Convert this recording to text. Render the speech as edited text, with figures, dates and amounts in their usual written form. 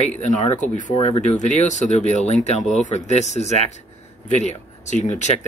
An article before I ever do a video, so there'll be a link down below for this exact video. So you can go check